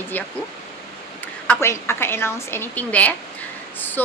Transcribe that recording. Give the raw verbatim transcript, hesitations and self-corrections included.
G aku. Aku akan announce anything there. So.